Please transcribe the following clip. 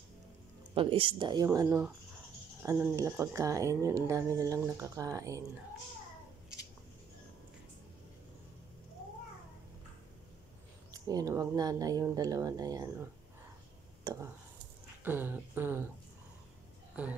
Pag isda yung ano nila pagkain, yun, ang dami nilang nakakain. Yan, magnanay yung dalawa na yan. Oh. Ito.